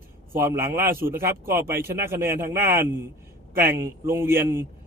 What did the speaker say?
ฟอร์มหลังล่าสุดนะครับ ก็ไปชนะคะแนนทางด้านแกร่งโรงเรียน